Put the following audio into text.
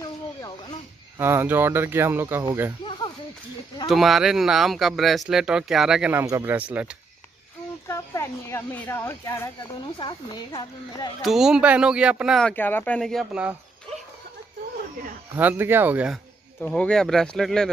हो गया होगा ना। हाँ, जो ऑर्डर किया हम लोग का हो गया। तुम्हारे नाम का ब्रेसलेट और क्यारा के नाम का ब्रेसलेट। कब पहनिएगा? मेरा और क्यारा का दोनों साथ में, एक हाथ में मेरा, एक हाथ तुम पहनोगी अपना, क्यारा पहनेगी अपना। हाँ तो क्या हो गया, तो हो गया, ब्रेसलेट ले लो।